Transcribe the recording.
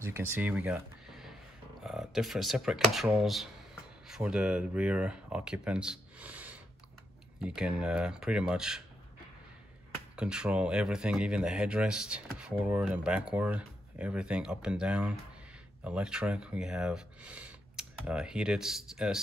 As you can see, we got different separate controls for the rear occupants. You can pretty much control everything, even the headrest, forward and backward, everything up and down, electric. We have heated